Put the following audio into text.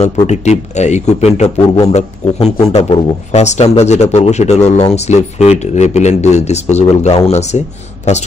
Protective ইকুইপমেন্টটা পরবো আমরা কখন কোনটা পরবো। ফার্স্ট আমরা যেটা পরবো সেটা হলো long sleeve fluid repellent disposable gown আছে। ফার্স্ট।